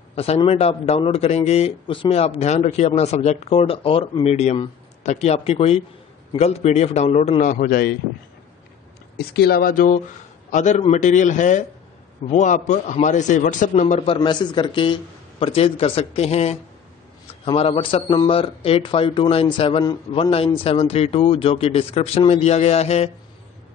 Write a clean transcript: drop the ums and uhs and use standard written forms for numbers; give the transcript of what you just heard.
Assignment आप download करेंगे उसमें आप ध्यान रखिए अपना सब्जेक्ट कोड और मीडियम, ताकि आपकी कोई गलत PDF download ना हो जाए। इसके अलावा जो अदर मटेरियल है वो आप हमारे से व्हाट्सएप नंबर पर मैसेज करके परचेज कर सकते हैं। हमारा व्हाट्सएप नंबर 8529719732 जो कि डिस्क्रिप्शन में दिया गया है।